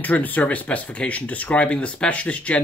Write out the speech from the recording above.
Interim service specification describing the specialist